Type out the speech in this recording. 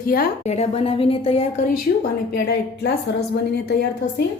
આ પેડા બનાવીને તૈયાર કરીશું અને પેડા એટલા સરસ બનીને તૈયાર થશે.